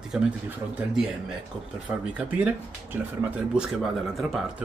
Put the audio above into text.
Praticamente di fronte al DM, ecco, per farvi capire. C'è la fermata del bus che va dall'altra parte.